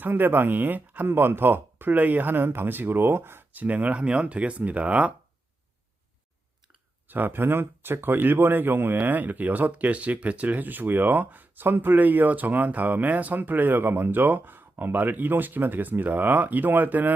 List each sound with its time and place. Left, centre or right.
0.0 s speech: right
3.6 s speech: right
7.1 s speech: right